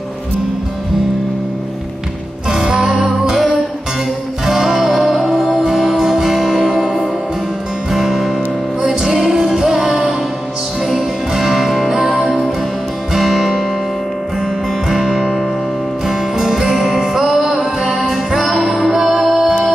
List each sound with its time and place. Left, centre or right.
2.5 s music: centre
4.5 s music: centre
14.9 s music: centre
17.8 s music: centre